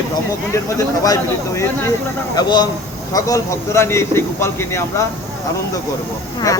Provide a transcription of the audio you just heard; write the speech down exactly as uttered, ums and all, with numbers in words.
ব্রহ্মকুণ্ডের মধ্যে সবাই মিলিত হয়েছি এবং সকল ভক্তরা নিয়ে সেই গোপালকে নিয়ে আমরা আনন্দ করব। হ্যাঁ।